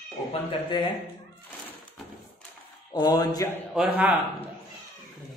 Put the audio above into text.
Open करते हैं। और हाँ।